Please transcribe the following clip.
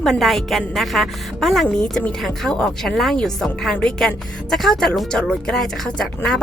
บันไดกันนะคะ บ้านหลังนี้จะมีทางเข้าออกชั้นล่างอยู่ 2 ทางด้วยกัน จะเข้าจากลงจอดรถก็ได้จะเข้าจากหน้า